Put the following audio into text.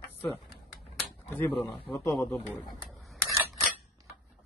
Все. Зібрано, готово до бою.